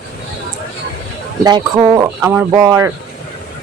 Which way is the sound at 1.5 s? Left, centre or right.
Centre.